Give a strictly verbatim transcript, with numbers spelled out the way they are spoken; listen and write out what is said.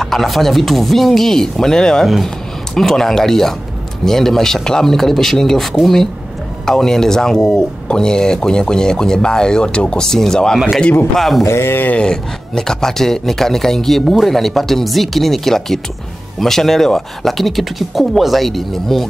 Anafanya vitu vingi, umenielewa eh? Mm. Mtu anaangalia niende Maisha Club nikalipe shilingi elfu kumi au niende zangu kwenye kwenye kwenye kwenye baa yoyote huko Sinza wapi, Makajibu pub. Eh, nikapate nika nikaingie bure na nipate mziki nini kila kitu. Umeshanielewa? Lakini kitu kikubwa zaidi ni muda.